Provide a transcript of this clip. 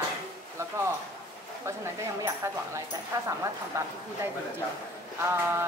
แล้วก็ เพราะฉะนั้นก็ยังไม่อยากคาดหวังอะไร แต่ถ้าสามารถทำตามที่พูดได้จริงๆ